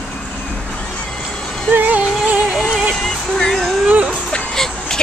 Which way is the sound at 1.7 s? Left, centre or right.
Right.